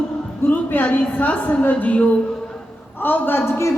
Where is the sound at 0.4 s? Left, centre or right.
Left.